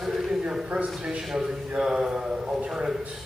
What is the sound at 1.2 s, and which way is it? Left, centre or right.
A man's voice, centre.